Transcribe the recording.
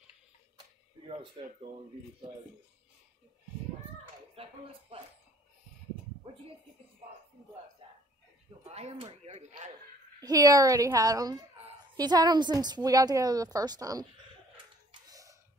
He got a step going, he decided. He wants to play. He's like, well, let's play. Where'd you guys get these boxing gloves at? Did you go buy them or you already had them? He already had them. He's had them since we got together the first time.